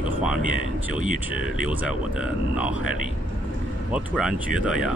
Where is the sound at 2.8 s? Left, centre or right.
Left.